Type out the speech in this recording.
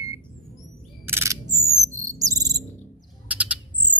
(no speech)